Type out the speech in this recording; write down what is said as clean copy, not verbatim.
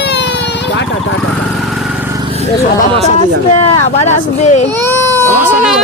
Tata tata. এসো, আমার সাথে যাবে। আসবে, আবার আসবে। আমার সাথে।